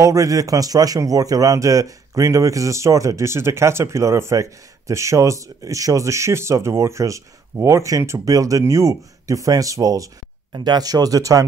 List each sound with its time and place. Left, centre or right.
0.0 s a man's voice: right
10.5 s speech: right